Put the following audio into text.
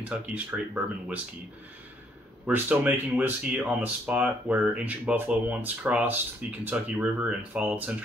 Kentucky Straight Bourbon Whiskey. We're still making whiskey on the spot where ancient buffalo once crossed the Kentucky River and followed centuries.